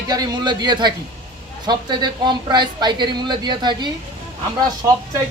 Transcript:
পাইকারি মূল্যে দিয়ে থাকি, সবচাইতে কম প্রাইস পাইকারি মূল্যে দিয়ে থাকি আমরা সবচাইতে।